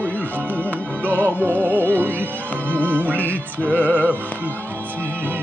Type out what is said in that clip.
Ждут домой улетевших птиц.